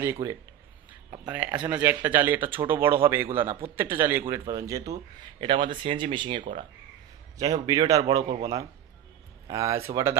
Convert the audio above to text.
Accurate. আপনারা আসে না যে একটা জালি একটা ছোট বড় হবে, এগুলো না, প্রত্যেকটা জালি একুরেট পাবেন, যেহেতু এটা আমাদের সিএনজি মেশিনে করা। যাই হোক, ভিডিওটা আর বড় করবো না। সোফাটা।